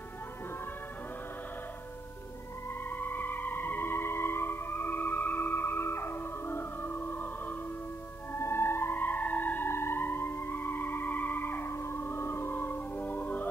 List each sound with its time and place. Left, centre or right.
2.9 s music: left
8.3 s music: left